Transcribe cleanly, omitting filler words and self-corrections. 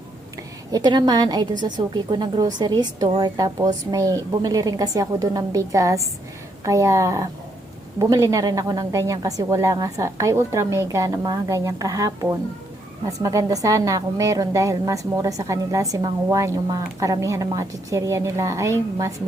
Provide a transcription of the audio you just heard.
Ito naman ay dun sa suki ko na grocery store. Tapos may bumili rin kasi ako dun ng bigas. Kaya bumili na rin ako ng ganyan kasi wala nga sa kay Ultra Mega ng mga ganyan kahapon. Mas maganda sana kung meron dahil mas mura sa kanila si Mang Juan. Yung mga karamihan ng mga chichirya nila ay mas